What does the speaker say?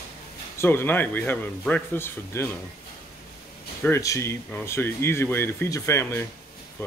So tonight we're having breakfast for dinner. Very cheap. I'll show you an easy way to feed your family for